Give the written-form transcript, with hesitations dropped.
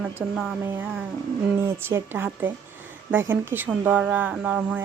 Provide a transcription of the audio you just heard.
জন্য আমি নিয়েছি একটা হাতে। দেখেন কি সুন্দর নরম হয়ে।